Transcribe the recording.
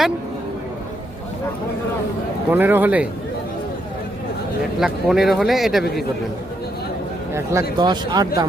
15 হলে, 1 লাখ 15 হলে এটা বিক্রি করবেন। 1 লাখ 10 8 দাম।